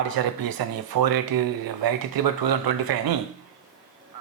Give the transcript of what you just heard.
PS అని 483/2025 అని.